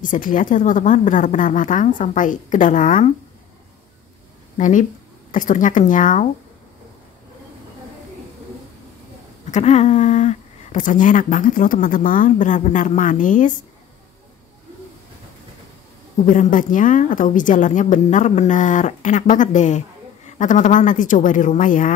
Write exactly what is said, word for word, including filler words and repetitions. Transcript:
Bisa dilihat ya teman-teman, benar-benar matang sampai ke dalam. Nah, ini teksturnya kenyal. Makan ah, rasanya enak banget loh teman-teman, benar-benar manis. Ubi rambatnya atau ubi jalarnya benar-benar enak banget deh. Nah teman-teman nanti coba di rumah ya.